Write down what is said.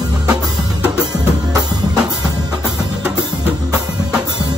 (no speech)